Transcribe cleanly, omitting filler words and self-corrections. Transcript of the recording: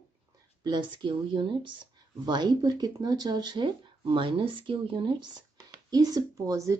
Plus Q units. Y पर कितना charge है? Minus Q units. इस पॉजिटिव।